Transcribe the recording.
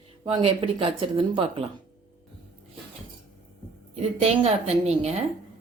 வாங்க எப்படி காய்ச்சறதுன்னு பார்க்கலாம். இது தேங்காய் தண்ணிங்க.